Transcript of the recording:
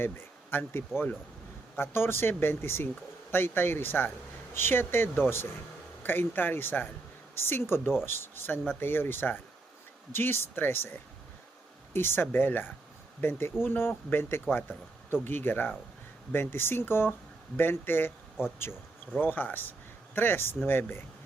Antipolo, 14-25, Taytay Rizal, 7-12, Cainta Rizal, 5-2, San Mateo Rizal, 10-13, Isabela, 21-24, Tuguegarao, 25-28, Roxas, 3-9.